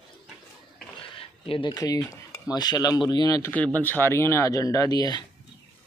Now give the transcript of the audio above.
ये देखो जी, माशाल्लाह मुर्गियों ने तकरीबन सारियों ने आज अंडा दिया है।